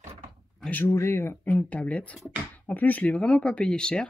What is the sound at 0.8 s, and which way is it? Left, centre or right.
Speech, left.